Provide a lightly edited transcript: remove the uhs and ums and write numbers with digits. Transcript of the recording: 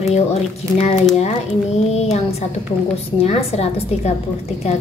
Oreo original ya. Ini yang satu bungkusnya 133